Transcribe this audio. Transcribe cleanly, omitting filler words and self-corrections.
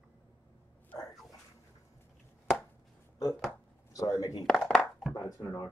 Alright, cool. Sorry, Mickey. About a $200.